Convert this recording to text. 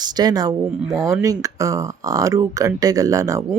Day ನಾವು morning 6 ಗಂಟೆಗೆಲ್ಲ ನಾವು.